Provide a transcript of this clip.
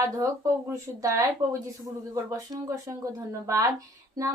হোক প্রভু ক্রুশের দ্বারাই প্রভু যিশু গুরুকে করবো অসংখ্য অসংখ্য ধন্যবাদ। নাম।